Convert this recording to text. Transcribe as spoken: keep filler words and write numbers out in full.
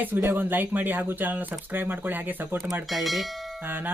ವಿಡಿಯೋಗೆ ಒಂದು ಲೈಕ್ ಮಾಡಿ ಹಾಗೂ ಚಾನಲ್ ಸಬ್ಸ್ಕ್ರೈಬ್ ಮಾಡ್ಕೊಳ್ಳಿ, ಹಾಗೆ ಸಪೋರ್ಟ್ ಮಾಡ್ತಾ ಇರಿ. ಆ, ನಾನು.